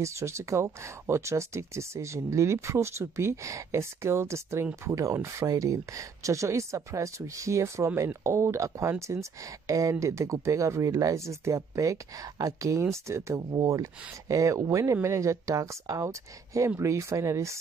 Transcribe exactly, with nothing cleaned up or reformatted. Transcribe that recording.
His drastical or drastic decision. Lily proves to be a skilled string puller on Friday. Jojo is surprised to hear from an old acquaintance, and the Kubheka realizes they are back against the wall. Uh, when a manager ducks out, her employee finally.